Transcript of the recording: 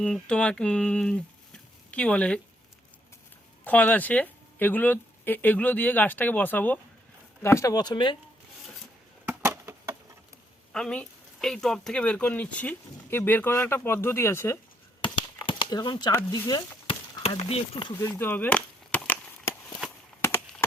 তোমার কি বলে খড় আছে, এগুলো দিয়ে গাছটাকে বসাবো। গাছটা প্রথমে আমি এই টব থেকে বের করে নিচ্ছি। এই বের করার একটা পদ্ধতি আছে, এরকম চারদিকে হাত দিয়ে একটু ঠুকে দিতে হবে।